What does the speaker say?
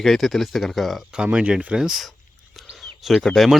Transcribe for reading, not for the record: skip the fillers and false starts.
మీకైతే తెలిస్తే కనుక కామెంట్ చేయండి ఫ్రెండ్స్. సో ఇక్కడ డైమండ్.